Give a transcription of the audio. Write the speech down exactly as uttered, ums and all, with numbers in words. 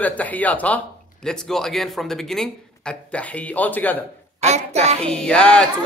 التحيات, huh? Let's go again from the beginning. التحي all together. التحيات.